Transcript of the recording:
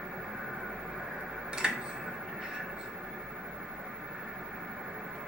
(no speech)